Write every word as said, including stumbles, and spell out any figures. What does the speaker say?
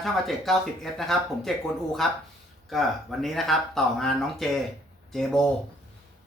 ช่องอาเจกเก้าสิบ เอส นะครับ ผมเจกกวนอูครับ ก็วันนี้นะครับต่องานน้องเจ เจโบ